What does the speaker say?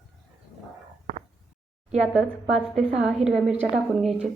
यातच 5 ते 6 हिरव्या मिरच्या टाकून घ्यायचे.